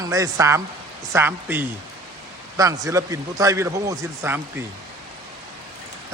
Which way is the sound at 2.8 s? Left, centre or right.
Centre.